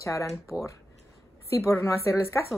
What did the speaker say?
Echaran por no hacerles caso.